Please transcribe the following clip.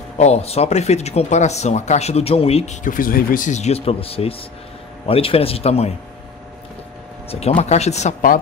Ó, só para efeito de comparação, a caixa do John Wick, que eu fiz o review esses dias pra vocês. Olha a diferença de tamanho. Isso aqui é uma caixa de sapato.